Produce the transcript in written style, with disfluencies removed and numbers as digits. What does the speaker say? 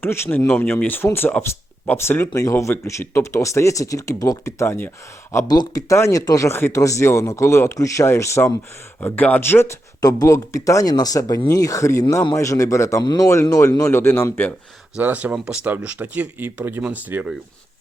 Включений, но в ньому є функція абсолютно його виключити. Тобто остається тільки блок питания. А блок питания теж хитро зроблено. Коли відключаєш сам гаджет, то блок питания на себе ні хріна майже не бере. Там 0,001 ампер. Зараз я вам поставлю штатив і продемонструю.